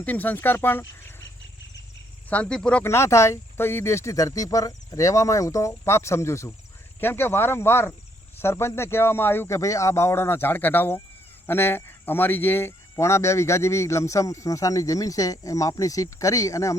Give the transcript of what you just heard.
અંતિમ સંસ્કાર પણ શાંતિપૂર્વક ના થાય તો એ દેશની ધરતી પર રહેવામાં હું તો પાપ સમજુ છું. કેમ કે વારંવાર સરપંચને કહેવામાં આવ્યું કે ભાઈ, આ બાવળાના ઝાડ કઢાવો અને અમારી જે 1.75 વીઘા જેવી લમસમ સ્મશાનની જમીન છે એ માપની સીટ કરી અને.